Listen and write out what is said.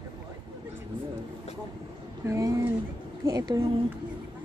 Ayan. Eh, ito yung